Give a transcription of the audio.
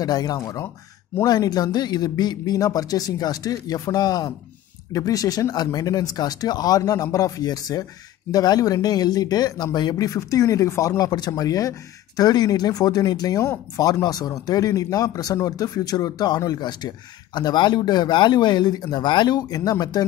Diagram வரும். மூணாவது யூனிட்டில் வந்து இது பினா purchasing cost, எஃப்னா depreciation R maintenance cost, ஆர்னா number of years. இந்த வேல்யூ ரெண்டையும் எழுதிட்டு நம்ம எப்படி ஃபிஃப்த் யூனிட்டுக்கு ஃபார்முலா படித்த மாதிரியே தேர்ட் யூனிட்லேயும் ஃபோர்த் யூனிட்லேயும் ஃபார்முலாஸ் வரும். Third யூனிட்னா present worth, future worth, annual cost. அந்த வேல்யூவை எழுதி அந்த வேல்யூ என்ன மெத்தட்.